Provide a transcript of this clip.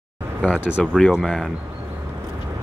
That is a real man.